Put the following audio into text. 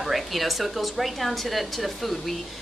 You know, so it goes right down to the food. We